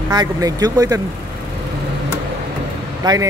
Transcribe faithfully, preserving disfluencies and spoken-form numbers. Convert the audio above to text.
Hai cụm đèn trước mới tinh. Đây nè.